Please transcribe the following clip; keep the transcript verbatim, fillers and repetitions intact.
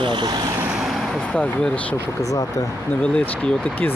Ось так вирішив показати невеличкий отакі.